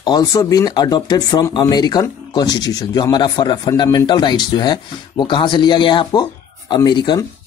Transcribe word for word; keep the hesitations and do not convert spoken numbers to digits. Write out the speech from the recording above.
Also been adopted from American Constitution. जो हमारा fundamental rights जो है, वो कहाँ से लिया गया है आपको? अमेरिकन।